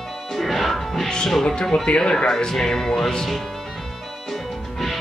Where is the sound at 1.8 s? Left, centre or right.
Left; by 3.4 s centre.